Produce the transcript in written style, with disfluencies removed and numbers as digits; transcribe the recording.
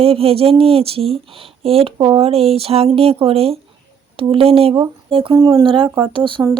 ভেজে নিয়েছি। এরপর এই ছাঁকনি করে তুলে নেব। দেখুন বন্ধুরা, কত সুন্দর।